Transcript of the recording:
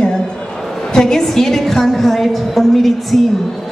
Vergiss jede Krankheit und Medizin.